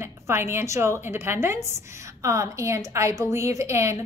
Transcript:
Financial independence. And I believe in